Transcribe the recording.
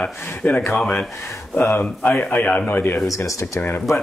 in a comment. I have no idea who's going to stick to me on it. But